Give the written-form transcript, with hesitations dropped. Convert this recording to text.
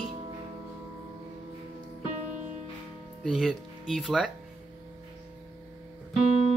Then you hit E flat.